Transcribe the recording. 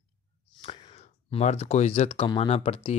मर्द को इज़्ज़त कमाना पड़ती।